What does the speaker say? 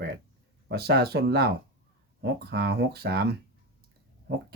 8 ประชาชนลาว 65 63 6